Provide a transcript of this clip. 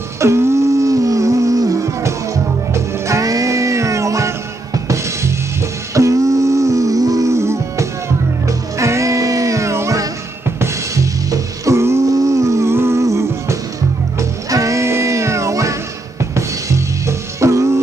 Ooh.